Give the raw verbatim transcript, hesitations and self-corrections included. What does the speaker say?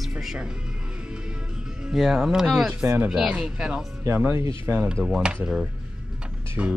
For sure. Yeah, I'm not a oh, huge fan of that. Peony petals. Yeah, I'm not a huge fan of the ones that are too.